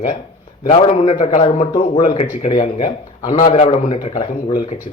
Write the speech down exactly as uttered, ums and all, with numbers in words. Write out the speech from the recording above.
திராவிட முன்னேற்ற கழகம் மட்டும் ஊழல் கட்சி கிடையாதுங்க. அண்ணா திராவிட முன்னேற்ற கழகம் ஊழல் கட்சி.